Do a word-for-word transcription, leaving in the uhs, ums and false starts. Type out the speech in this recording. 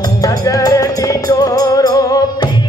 नगर ढिंढोरो।